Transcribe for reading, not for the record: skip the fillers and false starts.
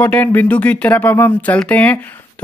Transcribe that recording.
Important बिंदु की तरफ अब हम चलते हैं।